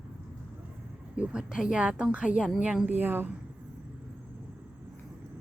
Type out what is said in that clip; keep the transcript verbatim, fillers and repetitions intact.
อยู่พัทยาต้องขยันอย่างเดียว